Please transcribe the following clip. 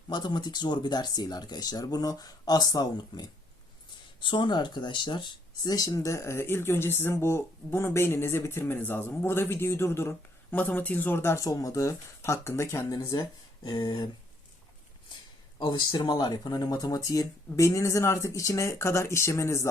Matematik zor bir ders değil arkadaşlar. Bunu asla unutmayın. Sonra arkadaşlar size şimdi ilk önce sizin bunu beyninize bitirmeniz lazım. Burada videoyu durdurun. Matematiğin zor ders olmadığı hakkında kendinize alıştırmalar yapın. Hani matematiğin beyninizin artık içine kadar işlemeniz lazım.